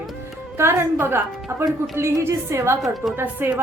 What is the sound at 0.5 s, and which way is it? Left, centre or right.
A woman's voice, right.